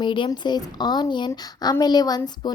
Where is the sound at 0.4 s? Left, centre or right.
Left.